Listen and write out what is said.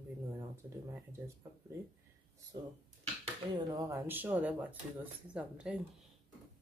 Be knowing how to do my edges properly. So you know, I'm sure that but you go see something.